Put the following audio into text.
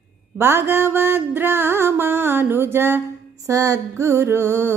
Bhagavad Ramanuja Sadhguru.